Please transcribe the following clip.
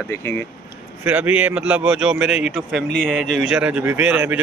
देखेंगे। फिर अभी ये मतलब जो मेरे यूट्यूब फैमिली है, जो यूजर है, जो व्यूअर है, अभी जो।